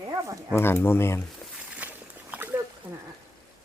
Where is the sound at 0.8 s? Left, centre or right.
Left.